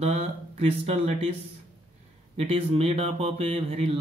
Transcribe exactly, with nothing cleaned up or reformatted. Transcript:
The crystal lattice, it is made up of a very